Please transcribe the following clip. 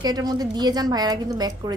এটার মধ্যে দিয়ে যান, ভাইয়ারা কিন্তু ব্যাক করে।